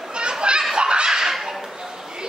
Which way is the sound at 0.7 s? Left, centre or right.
Right.